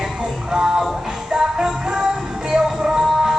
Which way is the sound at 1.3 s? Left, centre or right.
Centre.